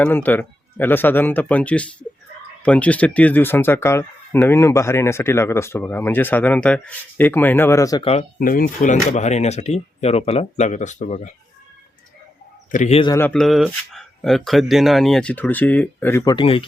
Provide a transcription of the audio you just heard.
त्यानंतर याला साधारणतः 25 ते 30 दिवसांचा काळ नवीन बहार येण्यासाठी लागत असतो बघा. म्हणजे साधारणतः एक महिनाभराचा काळ नवीन फुलांचा बहार येण्यासाठी या रोपाला लागत असतो बघा. तर हे झालं आपलं खत देणं आणि याची थोडीशी रिपोर्टिंग आहे.